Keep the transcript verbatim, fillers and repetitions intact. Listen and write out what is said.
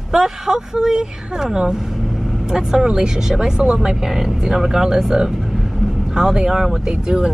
But hopefully, I don't know. That's a relationship. I still love my parents, you know, regardless of how they are and what they do. And